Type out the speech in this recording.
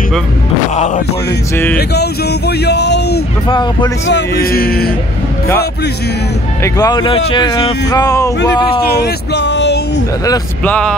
We varen politie. Ik hou zo van jou. We varen politie. We varen politie. We varen politie. Ik wou dat je een vrouw Mijn lievelingskleur is blauw. De lucht is blauw.